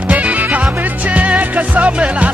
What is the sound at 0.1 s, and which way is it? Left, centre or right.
Music, right.